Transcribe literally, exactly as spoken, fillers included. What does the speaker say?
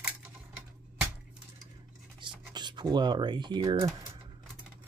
Just pull out right here.